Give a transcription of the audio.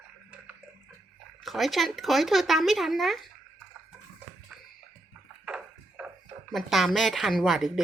ขอให้เธอตามไม่ทันนะ มันตามแม่ทันว่ะเด็กๆ